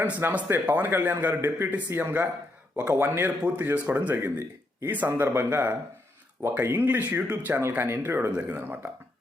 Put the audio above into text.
Friends నమస్తే. పవన్ కళ్యాణ్ గారు deputy సీఎంగా ఒక 1 ఇయర్ పూర్తి చేసుకోవడం జరిగింది. ఈ సందర్భంగా ఒక ఇంగ్లీష్ యూట్యూబ్ ఛానల్కి ఆయన ఇంటర్వ్యూ ఇవ్వడం జరిగింది అనమాట.